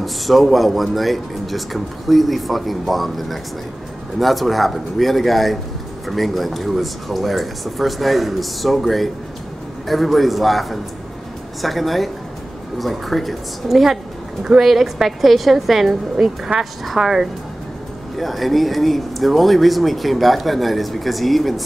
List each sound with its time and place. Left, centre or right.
0.0 s speech: centre
16.5 s speech: right
16.8 s speech: centre